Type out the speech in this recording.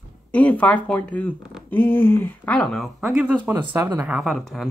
5.2. I don't know. I give this one a 7.5 out of 10.